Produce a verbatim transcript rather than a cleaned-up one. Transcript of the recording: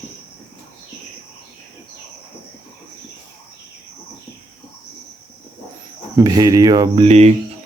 Very oblique.